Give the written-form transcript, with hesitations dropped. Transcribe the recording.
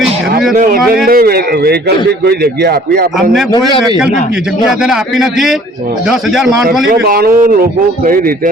જરૂરિયાત આપણે પ્રમાણે વસંતભાઈ, વૈકલ્પિક કોઈ જગ્યા આપી આપણે? અમને કોઈ વૈકલ્પિક જગ્યા અત્યારે આપી નથી. 10,000 માણસોની 692 લોકો કઈ રીતે?